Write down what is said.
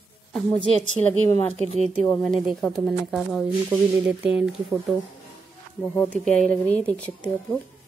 अब मुझे अच्छी लगी, मैं मार्केट गई थी और मैंने देखा तो मैंने कहा इनको भी ले लेते हैं, इनकी फ़ोटो बहुत ही प्यारी लग रही है, देख सकते हो आप लोग।